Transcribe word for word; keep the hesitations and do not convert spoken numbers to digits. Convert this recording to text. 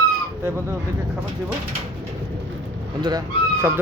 তাই বন্ধুরা, ওদেরকে খাবার দেবো। বন্ধুরা, সব।